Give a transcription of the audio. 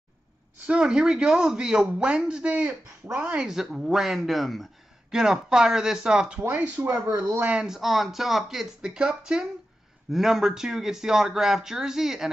So, and here we go, the Wednesday prize random. Gonna fire this off twice. Whoever lands on top gets the cup tin. Number 2 gets the autographed jersey, and